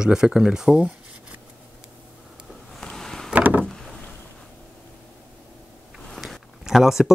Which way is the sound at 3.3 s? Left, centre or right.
Right.